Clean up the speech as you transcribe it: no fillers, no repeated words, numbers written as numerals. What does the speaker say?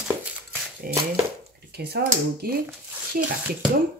네, 그렇게 해서 여기 키에 맞게끔.